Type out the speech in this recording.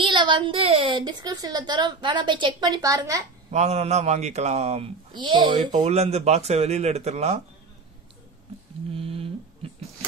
கீழே வந்து டிஸ்கிரிப்ஷன்ல தரோம், வேணா போய் செக் பண்ணி பாருங்க. வாங்கணும்னா வாங்கிக்கலாம். ஸோ இப்போ உள்ள இருந்து பாக்ஸை வெளியில எடுத்துடலாம்.